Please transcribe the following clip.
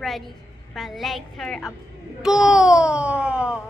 Ready. My legs hurt a ball.